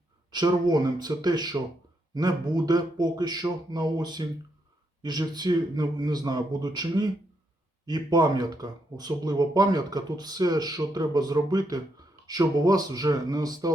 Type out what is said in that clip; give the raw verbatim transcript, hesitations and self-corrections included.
Червоним це те, що не буде поки що на осінь. І живці, не, не знаю, будуть чи ні. І пам'ятка, особлива пам'ятка, тут все, що треба зробити, щоб у вас вже не осталося.